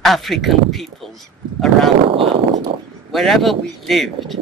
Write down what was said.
African peoples around the world. Wherever we lived.